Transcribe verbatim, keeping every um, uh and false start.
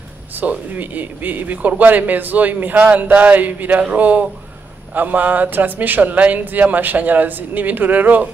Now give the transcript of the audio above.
So ibi- ibi- ibikorwa remezo, imihanda, ibiraro, ama transmission lines y'amashanyarazi, ni ibintu rero.